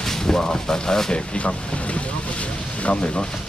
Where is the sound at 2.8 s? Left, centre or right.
Left.